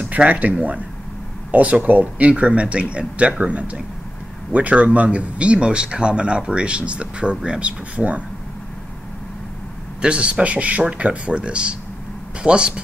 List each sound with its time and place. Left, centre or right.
0.0 s speech: right
10.0 s speech: right